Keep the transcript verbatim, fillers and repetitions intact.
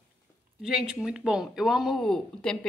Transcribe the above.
Gente, muito bom. Eu amo o tempero.